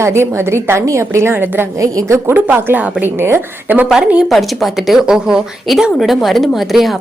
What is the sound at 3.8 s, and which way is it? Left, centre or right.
A woman's voice, centre.